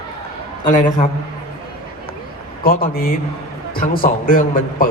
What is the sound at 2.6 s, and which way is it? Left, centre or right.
Speech, left.